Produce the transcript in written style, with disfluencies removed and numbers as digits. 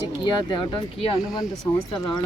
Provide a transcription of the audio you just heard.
Kia తేవటం, Kia అనుబంధ సంస్థలు రావడం.